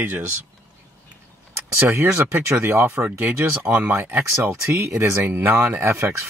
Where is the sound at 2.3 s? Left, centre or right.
Right.